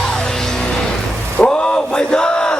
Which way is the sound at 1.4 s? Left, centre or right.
Left.